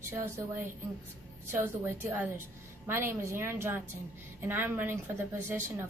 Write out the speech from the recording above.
Shows the way to others. My name is Aaron Johnson, and I am running for the position of